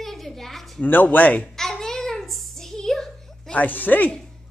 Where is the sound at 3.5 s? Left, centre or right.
Left.